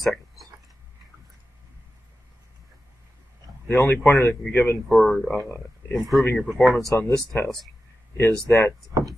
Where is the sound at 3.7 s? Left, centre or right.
Left.